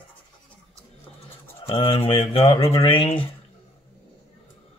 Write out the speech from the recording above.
And we've got rubber ring.